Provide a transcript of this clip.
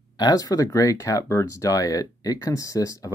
As for the gray catbird's diet, it consists of